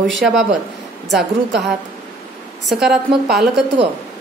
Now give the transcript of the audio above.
भविष्याबाबत जागरूक आहात. सकारात्मक पालकत्व.